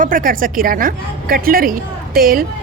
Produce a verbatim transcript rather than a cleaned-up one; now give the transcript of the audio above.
प्रकारचा किराणा, कटलरी, तेल.